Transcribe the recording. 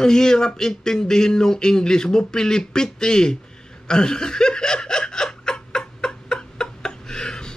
Ang hirap intindihin nung English mo, pilipit eh.